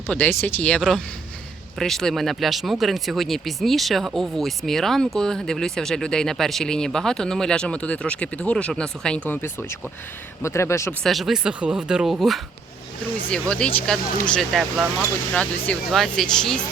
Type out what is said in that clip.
По 10 євро. Прийшли ми на пляж Мугрен сьогодні пізніше, о 8 ранку. Дивлюся, вже людей на першій лінії багато. Ну, ми ляжемо туди трошки під гору, щоб на сухенькому пісочку. Бо треба, щоб все ж висохло в дорогу. Друзі, водичка дуже тепла, мабуть, градусів 26.